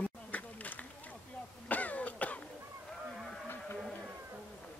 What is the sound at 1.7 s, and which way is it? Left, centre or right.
Cough, left.